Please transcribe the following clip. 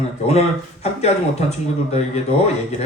오늘 함께하지 못한 친구들에게도 얘기를.